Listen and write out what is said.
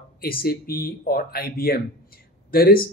SAP or IBM, there is